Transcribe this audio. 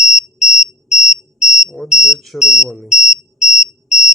От вже червоний.